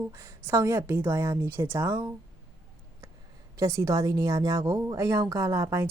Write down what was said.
ဆောင်ရွက်ပေးသွားရမည်ဖြစ်ကြောင်း၊ပျက်စီးသွားသည့်နေရာများကို အရောင်ကာလာပိုင်း